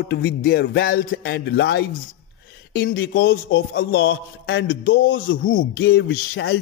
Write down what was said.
With their wealth and lives in the cause of Allah, and those who gave shelter.